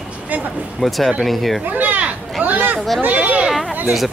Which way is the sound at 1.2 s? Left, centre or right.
Centre.